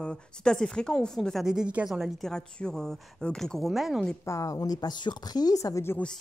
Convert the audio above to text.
C'est assez fréquent au fond de faire des dédicaces dans la littérature gréco-romaine, on n'est pas surpris, ça veut dire aussi